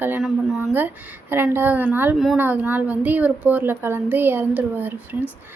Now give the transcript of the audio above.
கல்யாணம் பண்ணுவாங்க. ரெண்டாவது நாள், மூணாவது நாள் வந்து இவர் போரில் கலந்து இறந்துருவார் ஃப்ரெண்ட்ஸ்.